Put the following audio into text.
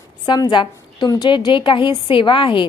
समजा तुमचे जे काही सेवा आहे.